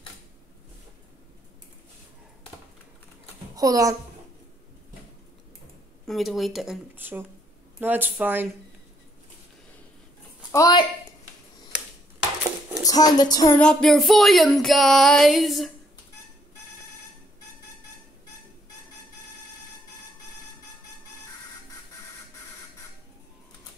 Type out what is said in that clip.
Hold on. Let me delete the intro. No, it's fine. Alright. Time to turn up your volume, guys.